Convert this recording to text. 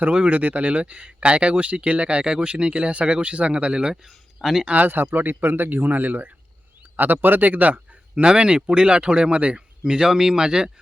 सर्व व्हिडिओ देत आलेलो आहे. काय काय गोष्टी केल्या, काय काय गोष्टी नाही केल्या, ह्या सगळ्या गोष्टी सांगत आलेलो आहे आणि आज हा प्लॉट इथपर्यंत घेऊन आलेलो आहे. आता परत एकदा नव्याने पुढील आठवड्यामध्ये मी जेव्हा मी माझे